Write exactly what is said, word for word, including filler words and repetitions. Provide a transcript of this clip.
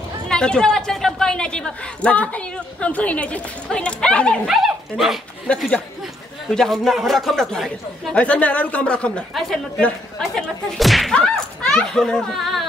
ना जो रवा छोड़ के हम कहीं ना जेब। ना जो। बात नहीं, हम कहीं ना जेब, कहीं ना। ना, ना तू जा, तू जा, हम ना हम रखम ना तोहरा के। ऐसा मेहरारू के हम रखम ना। ऐसा मत कर, ऐसा मत कर। जो, जो।